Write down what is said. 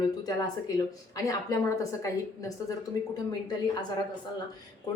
तू त्याला असं केलं. आणि आपल्या मनात असं काही नसतं. जर तुम्ही कुठं मेंटली आजारात असाल ना.